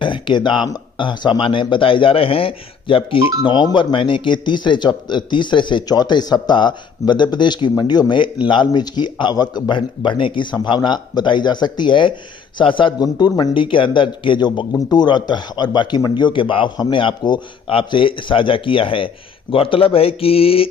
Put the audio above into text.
के दाम सामान्य बताए जा रहे हैं, जबकि नवंबर महीने के तीसरे से चौथे सप्ताह मध्य प्रदेश की मंडियों में लाल मिर्च की आवक बढ़ने की संभावना बताई जा सकती है। साथ साथ गुंटूर मंडी के अंदर के जो गुंटूर और बाकी मंडियों के भाव हमने आपसे साझा किया है। गौरतलब है कि